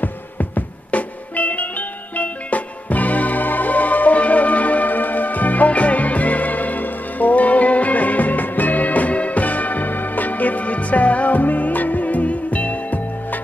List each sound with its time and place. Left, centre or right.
0.0 s music: left